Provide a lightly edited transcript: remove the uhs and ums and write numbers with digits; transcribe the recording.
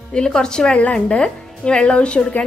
ഇതിൽ കുറച്ച് വെള്ളമുണ്ട്. ഇനി വെള്ളം ഒഴിച്ചു കൊടുക്കാൻ.